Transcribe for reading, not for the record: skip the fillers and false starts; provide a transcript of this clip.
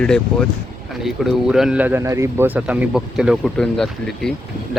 डेपोत. आणि इकडे उरणला जाणारी बस आता मी बघतलो कुठून जातली ती.